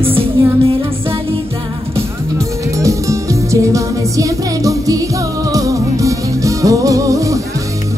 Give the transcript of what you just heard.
Enséñame la salida, llévame siempre contigo. Oh.